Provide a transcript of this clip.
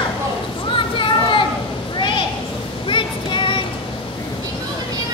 Come on, Taryn! Bridge! Bridge, Taryn! Keep moving.